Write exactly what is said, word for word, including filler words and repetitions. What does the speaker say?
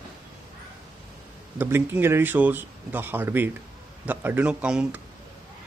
The blinking L E D shows the heartbeat. The Arduino count.